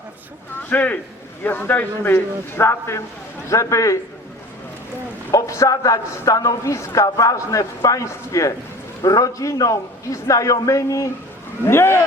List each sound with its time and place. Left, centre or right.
0.7 s a man's voice: left
5.3 s a man's voice: left
11.6 s speech: left